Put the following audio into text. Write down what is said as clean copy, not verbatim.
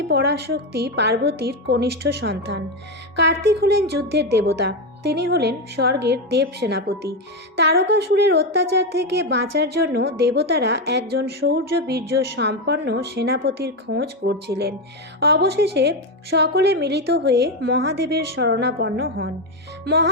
পরাশক্তি পার্বতীর কনিষ্ঠ সন্তান। কার্তিক হলেন যুদ্ধের দেবতা। তিনি হলেন স্বর্গের দেব সেনাপতি। তারকাসুরের অত্যাচার থেকে বাঁচার জন্য দেবতারা একজন শৌর্য বীর্য সম্পন্ন সেনাপতির খোঁজ করছিলেন। অবশেষে সকলে মিলিত হয়ে মহাদেবের শরণাপন্ন হন।